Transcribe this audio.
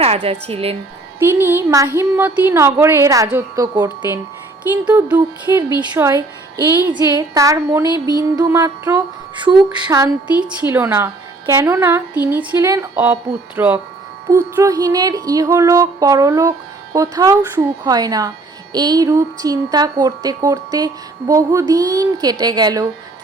রাজা ছিলেন। তিনি মাহিষ্মতী নগরে রাজত্ব করতেন। কিন্তু দুঃখের বিষয় এই যে তার মনে বিন্দুমাত্র সুখ শান্তি ছিল না, কেননা তিনি ছিলেন অপুত্রক। পুত্রহীনের ইহলোক পরলোক কোথাও সুখ হয় না। এই রূপ চিন্তা করতে করতে বহুদিন কেটে গেল।